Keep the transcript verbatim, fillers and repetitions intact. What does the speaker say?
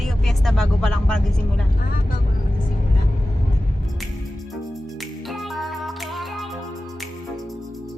Yung piyesta bago pa lang pagsimula. Ah, bago na magsisimula.